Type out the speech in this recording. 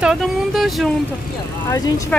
Todo mundo junto. A gente vai.